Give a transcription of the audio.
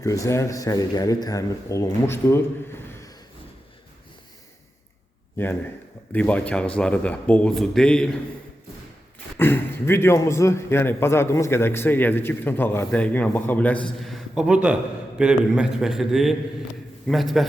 Gözəl, səliqəli təmir olunmuşdur. Yəni divar kağızları da boğucu deyil. Videomuzu, yəni bacardığımız qədər qısa eləyəcəyik ki, bütün otaqlara dəqiqlə baxa bilərsiniz. Bax burada belə bir mətbəxidir. Mətbəx.